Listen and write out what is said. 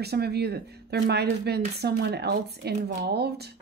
For some of you, there might have been someone else involved.